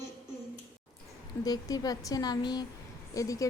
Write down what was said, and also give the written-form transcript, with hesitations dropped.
দেখতেই পাচ্ছেন আমি এদিকে।